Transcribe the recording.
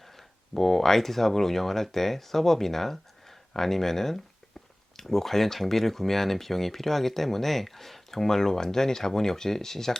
뭐 IT 사업을 운영을 할 때 서버비나 아니면은 뭐 관련 장비를 구매하는 비용이 필요하기 때문에 정말로 완전히 자본이 없이 시작.